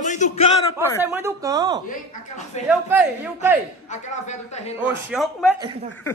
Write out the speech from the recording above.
Mãe do cara, pai. Você é mãe do cão. E o quê? E o quê? Aquela velha do terreno. Oxi, eu vou comer.